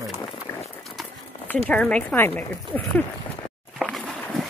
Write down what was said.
Which in turn makes mine move.